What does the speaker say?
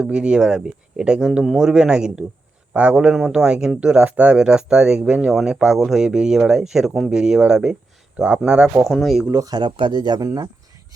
বেরিয়ে বেড়াবে। এটা কিন্তু মরবে না, কিন্তু পাগলের মতো হয়, কিন্তু রাস্তায় রাস্তায় দেখবেন যে অনেক পাগল হয়ে বেরিয়ে বেড়ায়, সেরকম বেরিয়ে বেড়াবে। তো আপনারা কখনোই এগুলো খারাপ কাজে যাবেন না।